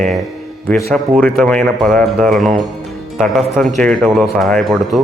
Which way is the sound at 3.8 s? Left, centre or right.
Centre.